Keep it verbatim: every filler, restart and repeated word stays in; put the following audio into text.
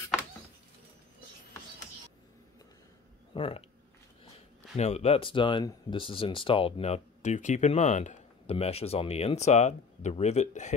All right. Now that that's done, this is installed. Now do keep in mind, the mesh is on the inside, the rivet head.